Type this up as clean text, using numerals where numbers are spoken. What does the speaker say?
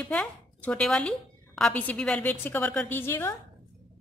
है छोटे वाली, आप इसे भी वेलवेट से कवर कर दीजिएगा।